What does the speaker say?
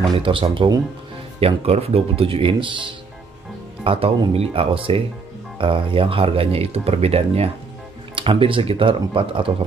Monitor Samsung yang curve 27 inch atau memilih AOC yang harganya itu perbedaannya hampir sekitar 4 atau